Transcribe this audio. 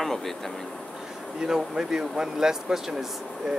Of it, I mean. You know, maybe one last question is,